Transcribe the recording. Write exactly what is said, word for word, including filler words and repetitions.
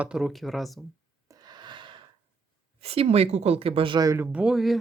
Років разом. Всім, мої куколки, бажаю любові.